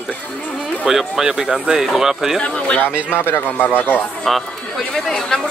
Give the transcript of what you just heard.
Pollo mayo picante, ¿y tú qué has pedido? La misma, pero con barbacoa. Ah. Pues yo me pedí una.